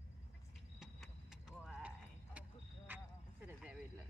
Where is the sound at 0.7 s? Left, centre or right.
Centre.